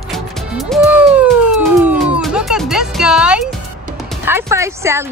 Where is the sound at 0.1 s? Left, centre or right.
Centre.